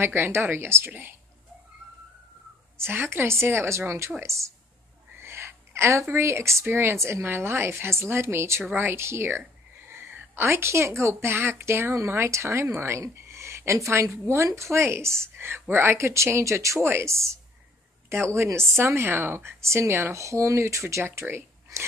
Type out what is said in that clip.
My granddaughter yesterday. So how can I say that was the wrong choice? Every experience in my life has led me to right here. I can't go back down my timeline and find one place where I could change a choice that wouldn't somehow send me on a whole new trajectory.